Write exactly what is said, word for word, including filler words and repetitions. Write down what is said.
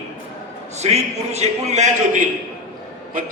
स्त्री पुरुष एकूण मॅच होतील. पण.